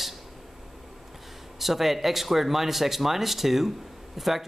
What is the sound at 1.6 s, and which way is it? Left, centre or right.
Speech, centre.